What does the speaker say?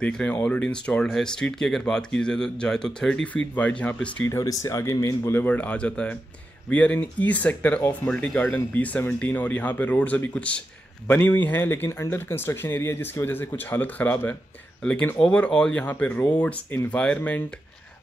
देख रहे हैं ऑलरेडी इंस्टॉल्ड है। स्ट्रीट की अगर बात की जाए तो 30 फीट वाइड यहाँ पे स्ट्रीट है और इससे आगे मेन बुलेवर्ड आ जाता है। We are in E sector of multi garden B17 और यहाँ पे रोड्स अभी कुछ बनी हुई हैं लेकिन under construction area है जिसकी वजह से कुछ हालत ख़राब है। लेकिन ओवरऑल यहाँ पे रोड्स, इन्वायरमेंट,